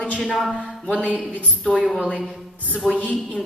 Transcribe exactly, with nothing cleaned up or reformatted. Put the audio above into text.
Галичина, вони відстоювали свої.